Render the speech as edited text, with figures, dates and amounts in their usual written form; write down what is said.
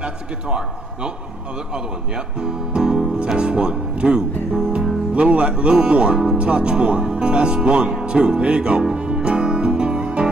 That's the guitar. No, other one. Yep. Test 1, 2. Little more. Touch more. Test 1, 2. There you go.